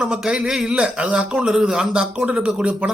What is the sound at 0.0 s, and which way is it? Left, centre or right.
A man's voice, centre.